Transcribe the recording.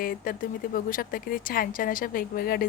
तर तुम्ही ते बघू शकता की ते छान छान अशा वेगवेगळ्या.